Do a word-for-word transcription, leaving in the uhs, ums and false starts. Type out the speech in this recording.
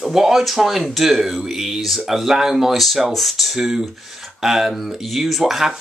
What I try and do is allow myself to um, use what happens.